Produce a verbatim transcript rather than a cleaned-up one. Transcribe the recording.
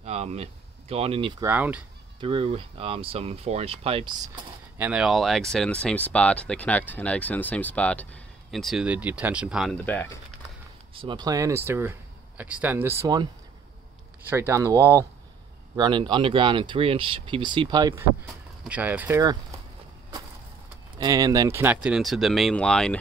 um, go underneath ground through um, some four inch pipes, and they all exit in the same spot. They connect and exit in the same spot into the detention pond in the back. So my plan is to extend this one straight down the wall, run it underground in three inch P V C pipe, which I have here, and then connect it into the main line.